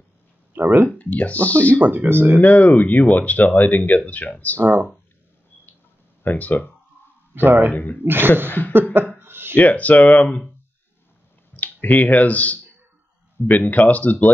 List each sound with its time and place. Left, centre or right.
0.5 s speech: right
0.8 s speech: left
1.8 s speech: right
2.4 s speech: left
4.6 s speech: right
6.2 s speech: left
7.4 s speech: right
7.7 s speech: left
8.0 s speech: right
8.5 s speech: left
9.2 s a sound: right
9.6 s speech: left
11.5 s speech: left